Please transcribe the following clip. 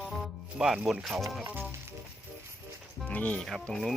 บ้านบนเขาครับ นี่ครับตรงนู้น